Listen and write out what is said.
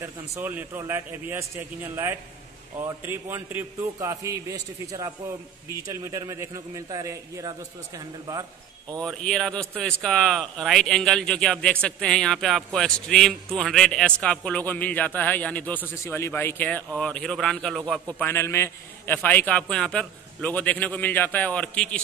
Console, neutral light, ABS, check engine light और trip 1 trip 2 काफ़ी best feature आपको digital meter में देखने को मिलता है। ये रहा दोस्तों इसका हैंडल बार और ये रहा दोस्तों इसका राइट एंगल, जो कि आप देख सकते हैं। यहाँ पे आपको एक्सट्रीम 200S का आपको लोगो मिल जाता है, यानी 200 सीसी वाली बाइक है। और हीरो ब्रांड का लोगो आपको पैनल में, FI का आपको यहाँ पर लोगो देखने को मिल जाता है। और किक।